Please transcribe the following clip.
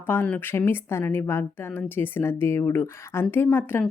పాపాలను క్షమిస్తానని వాగ్దానం చేసిన దేవుడు. అంతే మాత్రం.